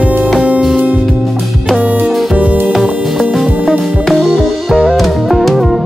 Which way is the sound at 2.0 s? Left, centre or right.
Centre.